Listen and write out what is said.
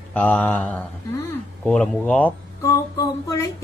À, Ừ. cô là mua góp. Cô không có lấy.